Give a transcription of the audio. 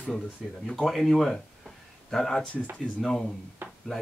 Fill the stadium. You go anywhere, that artist is known.